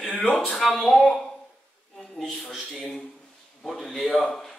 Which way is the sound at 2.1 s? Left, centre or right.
Centre.